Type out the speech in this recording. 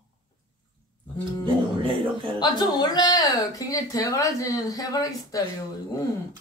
너무 원래 이런 캐릭터. 아, 저 원래 굉장히 대바라진 해바라기 스타일이어가지고.